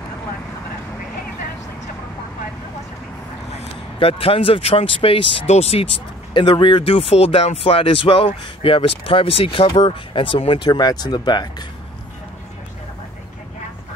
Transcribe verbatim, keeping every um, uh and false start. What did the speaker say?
Got tons of trunk space. Those seats in the rear do fold down flat as well. You have a privacy cover and some winter mats in the back.